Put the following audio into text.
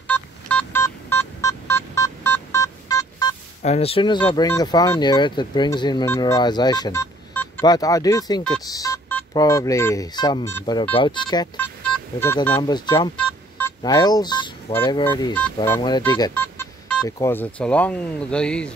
And as soon as I bring the phone near it, it brings in mineralization. But I do think it's probably some bit of boat scat. Look at the numbers jump. Nails, whatever it is. But I'm going to dig it because it's along these